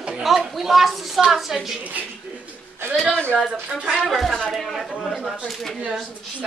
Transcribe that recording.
Oh, we lost the sausage. I really don't even realize I'm trying to work on not being on my phone as much. Yeah.